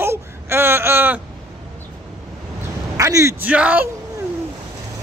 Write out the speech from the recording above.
I need Joe.